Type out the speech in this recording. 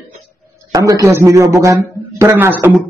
Am nga 15 millions Bougane, parrainage amut.